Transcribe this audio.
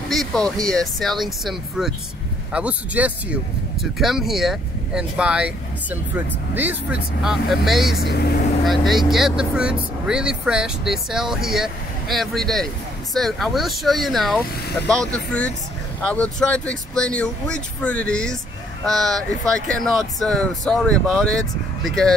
People here selling some fruits. I would suggest you to come here and buy some fruits. These fruits are amazing. They get the fruits really fresh. They sell here every day. So I will show you now about the fruits. I will try to explain you which fruit it is. If I cannot, so sorry about it, because